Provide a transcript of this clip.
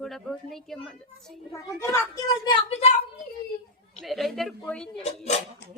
थोड़ा बहुत नहीं क्या मदद चाहिए? मेरा इधर कोई नहीं है।